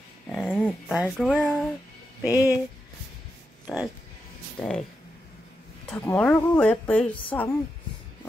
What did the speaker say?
And that will be the day. Tomorrow will be some.